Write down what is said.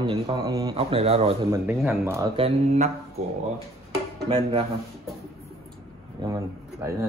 Những con ốc này ra rồi thì mình tiến hành mở cái nắp của main ra ha. Cho mình đẩy.